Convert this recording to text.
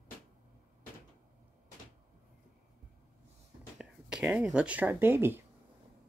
Okay, let's try baby.